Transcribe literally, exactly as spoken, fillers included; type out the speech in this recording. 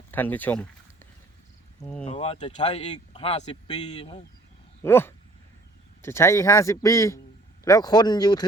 ท่านผู้ชม เพราะว่าจะใช้อีกห้าสิบปีมั้ง โอ้จะใช้อีกห้าสิบปี แล้วคนอยู่